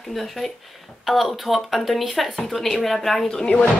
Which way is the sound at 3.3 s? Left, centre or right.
Centre.